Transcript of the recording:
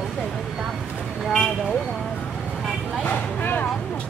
Đủ tiền cho chị Tâm. Rồi đủ rồi. Mà lấy.